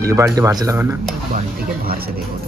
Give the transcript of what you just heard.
ये बाल्टी बाहर से लगाना, बाल्टी के बाहर से देखो।